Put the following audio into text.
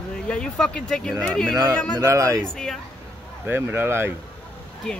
Yeah, you fucking taking video y no llamando a Mírala ahí. Policía. Ve, mírala ahí. ¿Quién?